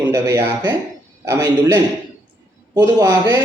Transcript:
கொண்டவையாக அமைந்துள்ளன. பொதுவாக